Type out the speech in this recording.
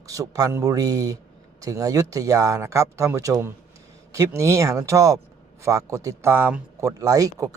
สุพรรณบุรีถึงอยุธยานะครับท่านผู้ชม คลิปนี้หากท่านชอบฝากกดติดตามกดไลค์กด